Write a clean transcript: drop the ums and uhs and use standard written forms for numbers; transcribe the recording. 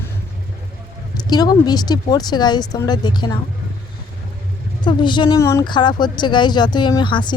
কীরকম বৃষ্টি পড়ছে গাইস, তোমরা দেখে নাও। তো ভীষণই মন খারাপ হচ্ছে গাইস, যতই আমি হাসি।